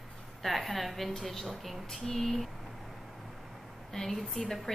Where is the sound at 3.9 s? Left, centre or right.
Centre.